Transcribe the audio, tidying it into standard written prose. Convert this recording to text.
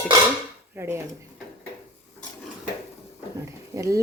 ರೆಡಿಯಾಗಿದೆ ನೋಡಿ ಎಲ್ಲ.